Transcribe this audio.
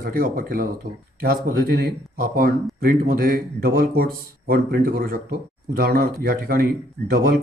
वापर केला जातो. त्याच पद्धतीने आपण प्रिंटमध्ये डबल कोट्स पण प्रिंट करू शकतो. उदाहरणार्थ या ठिकाणी डबल.